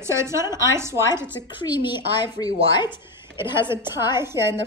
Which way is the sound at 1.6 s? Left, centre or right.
Centre.